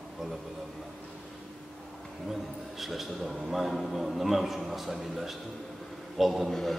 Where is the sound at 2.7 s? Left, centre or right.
Centre.